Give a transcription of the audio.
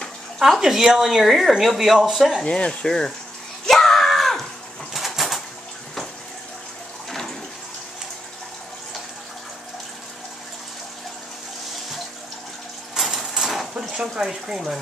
I'll just yell in your ear and you'll be all set. Yeah, sure. Yeah! Put a chunk of ice cream on.